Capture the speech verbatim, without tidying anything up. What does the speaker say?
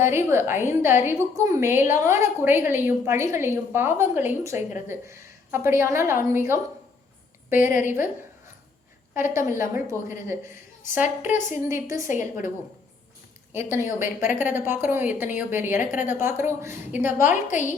அறிவு ஐந்து அறிவுக்கும் மேலான குறைகளையும் பழிகளையும் பாவங்களையும் செய்கிறது. அப்படியானால் ஆன்மீகம், பேரறிவு அர்த்தமில்லாமல் போகிறது. சற்று சிந்தித்து செயல்படுவோம். எத்தனையோ பேர் பிறக்கிறத பார்க்குறோம், எத்தனையோ பேர் இறக்கிறத பார்க்குறோம். இந்த வாழ்க்கை.